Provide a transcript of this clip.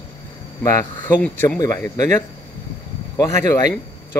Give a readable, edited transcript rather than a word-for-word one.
và 0.17 lớn nhất. Có hai chế độ đánh.